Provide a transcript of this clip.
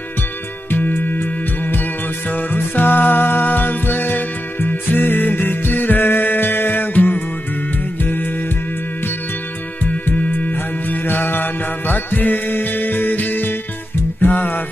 Umusore usanzwe sindi ikirenga ubimenye, ntagira na vatiri nta.